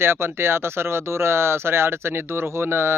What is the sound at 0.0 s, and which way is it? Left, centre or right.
Speech, right.